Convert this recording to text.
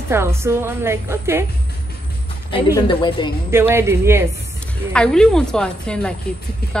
So I'm like, okay. And even the wedding. The wedding, yes. Yeah. I really want to attend like a typical